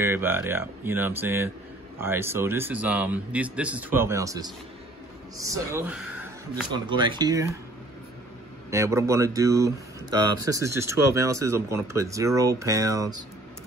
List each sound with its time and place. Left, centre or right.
0.0 s a man's voice: centre
8.6 s a man's voice: centre